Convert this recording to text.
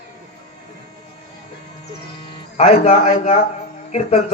ऐका ऐका कीर्तन.